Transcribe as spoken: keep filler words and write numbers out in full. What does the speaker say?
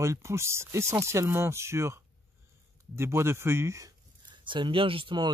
Il pousse essentiellement sur des bois de feuillus. Ça aime bien justement.